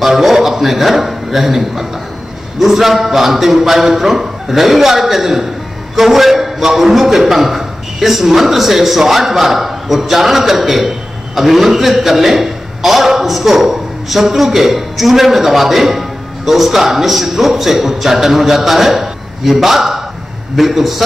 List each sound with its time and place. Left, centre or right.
0.0 s a man's voice: centre